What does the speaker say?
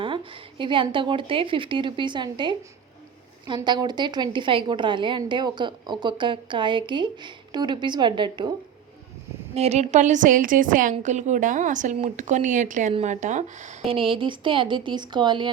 ఇవి అంత కొడితే 50 రూపీస్ అంటే అంత కొడితే 25 కూడా రాలే. అంటే ఒక్కొక్క కాయకి 2 రూపీస్ పడ్డట్టు. నేరేడు పళ్ళు సేల్ చేసే అంకుల్ కూడా అసలు ముట్టుకొని అనమాట. నేను ఏది ఇస్తే అదే తీసుకోవాలి.